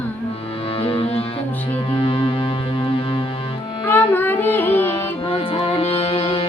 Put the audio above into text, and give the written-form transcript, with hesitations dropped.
এই তো সেদিন তুমি আমারে বোঝালে।